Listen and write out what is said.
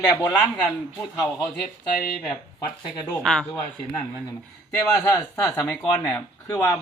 แบบโบราณกันผู้เฒ่าเขาเฮ็ดใส่แบบฟัดใส่กระด้งคือว่าสินั่นมันแต่ว่าถ้าสมัยก่อนเนี่ยคือว่า